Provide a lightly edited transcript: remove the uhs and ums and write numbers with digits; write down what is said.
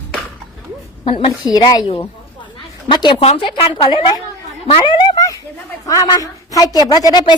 มันขี่ได้อยู่ มาเก็บของช่วยกันก่อนเลยนะ มาเร็วๆ มา มา มา ใครเก็บแล้วจะได้ไป